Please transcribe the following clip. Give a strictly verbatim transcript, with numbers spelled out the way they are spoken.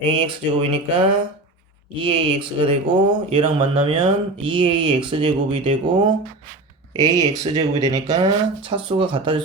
에이엑스 제곱이니까 이에이엑스가 되고 얘랑 만나면 이에이엑스 제곱이 되고 에이엑스 제곱이 되니까 차수가 같아질.